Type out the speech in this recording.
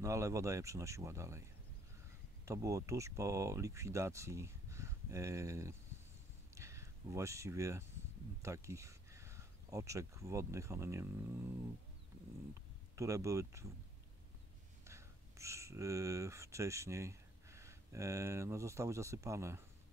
No ale woda je przenosiła dalej. To było tuż po likwidacji właściwie takich oczek wodnych, one nie, które były wcześniej, no zostały zasypane.